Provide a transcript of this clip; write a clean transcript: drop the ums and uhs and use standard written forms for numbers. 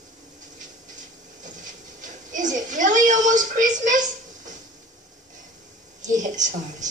Is it really almost Christmas? Yes, Horace.